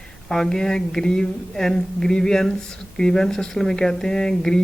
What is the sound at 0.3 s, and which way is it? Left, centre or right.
Speech, centre.